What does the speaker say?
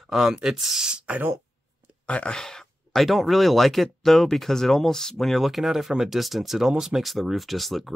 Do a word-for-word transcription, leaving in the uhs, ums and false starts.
Um, it's, I don't, I, I don't really like it though, because it almost, when you're looking at it from a distance, it almost makes the roof just look